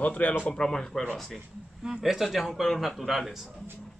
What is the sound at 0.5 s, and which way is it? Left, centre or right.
Speech, centre.